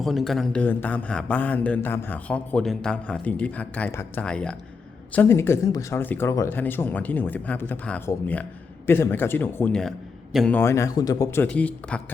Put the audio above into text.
คนหนึ่งกำลังเดินตามหาบ้าน เดินตามหาครอบครัวเดินตามหาสิ่งที่พักกายพักใจอ่ะ ฉะนั้นสิ่งที่เกิดขึ้นกับชาวราศีกรกฎท่านในช่วงของวันที่1ถึง15พฤษภาคมเนี่ยเปรียบเสมือนกับชีวิตของคุณเนี่ยอย่างน้อยนะคุณจะพบเจอที่พัก